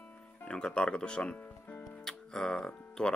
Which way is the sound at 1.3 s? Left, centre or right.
Left.